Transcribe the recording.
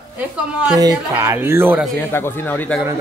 Es como qué calor hace en esta cocina ahorita que no.